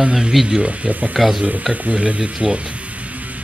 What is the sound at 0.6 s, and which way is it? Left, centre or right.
Speech, right.